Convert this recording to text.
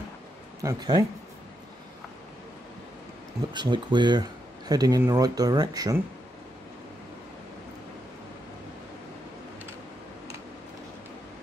Okay, looks like we're heading in the right direction.